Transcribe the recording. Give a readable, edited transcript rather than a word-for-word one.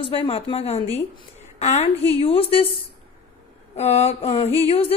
By Mahatma Gandhi, and he used this.